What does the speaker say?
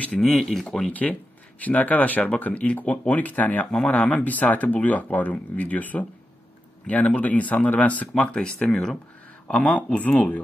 Niye ilk 12? Şimdi arkadaşlar bakın, ilk 12 tane yapmama rağmen bir saati buluyor akvaryum videosu. Yani burada insanları ben sıkmak da istemiyorum. Ama uzun oluyor.